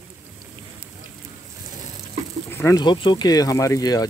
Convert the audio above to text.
Friends, hope so कि हमारी ये आज।